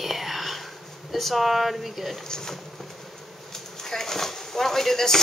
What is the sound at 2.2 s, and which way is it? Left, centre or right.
Speech, centre.